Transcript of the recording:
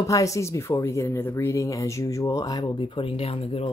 Pisces, before we get into the reading, as usual, I will be putting down the good old